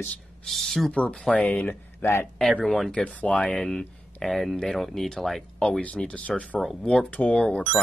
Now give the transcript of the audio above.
Super plane that everyone could fly in, and they don't need to like always need to search for a warp tor or try.